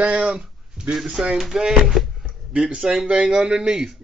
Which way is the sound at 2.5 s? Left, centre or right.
Right.